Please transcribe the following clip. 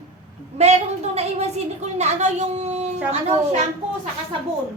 Meron doon naiwan si Nicole na ano, yung Shampoo. Ano, shampoo saka sabon.